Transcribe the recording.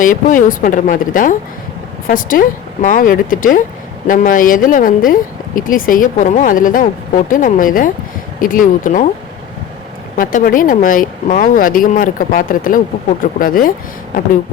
எப்போ யூஸ் பண்ணுற மாதிரி தான். ஃபஸ்ட்டு மாவு எடுத்துட்டு நம்ம எதில் வந்து இட்லி செய்ய போகிறோமோ அதில் தான் உப்பு போட்டு நம்ம இதை இட்லி ஊற்றணும். மற்றபடி நம்ம மாவு அதிகமாக இருக்க பாத்திரத்தில் உப்பு போட்டுறக்கூடாது. அப்படி உப்பு